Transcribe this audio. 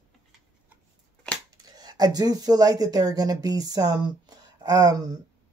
I do feel like that there are going to be some